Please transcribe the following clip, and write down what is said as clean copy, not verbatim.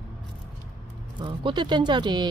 꽃대 뗀 자리.